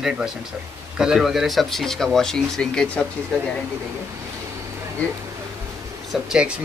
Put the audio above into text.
100% sir, colour वगैरह सब चीज़ का, वॉशिंग, श्रिंकेज सब चीज़ का गारंटी देंगे। ये सब चेक्स।